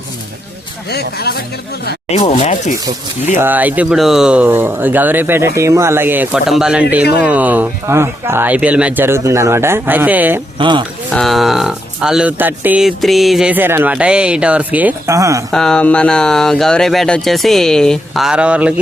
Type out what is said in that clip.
Match. అయితే ఇప్పుడు Gouripeta team అలాగే కొట్టంపాలెం team IPL match జరుగుతుంది అనమాట. అయితే వాళ్ళు 33 చేశారనమాట 8 అవర్స్కి. మన గౌరీపేట వచ్చేసి 6 అవర్లకి.